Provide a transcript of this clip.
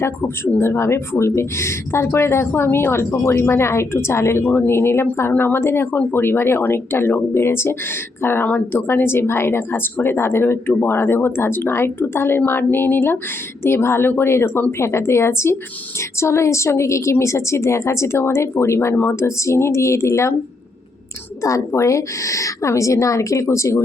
খুব সুন্দরভাবে ফুলবে। তারপরে দেখো আমি অল্প পরিমাণে আরেকটু চালের গুঁড়ো নিয়ে নিলাম, কারণ আমাদের এখন পরিবারে অনেকটা লোক বেড়েছে। কারণ আমার দোকানে যে ভাইরা কাজ করে তাদেরও একটু বড়া দেবো, তার জন্য আরেকটু তালের মাড় নিয়ে নিলাম। দিয়ে ভালো করে এরকম ফেটাতে আছি। চলো এর সঙ্গে কী কী মেশাচ্ছি দেখাচ্ছি তোমাদের। পরিমাণ মতো চিনি দিয়ে দিলাম। তারপরে আমি যে নারকেল কুচিগুলো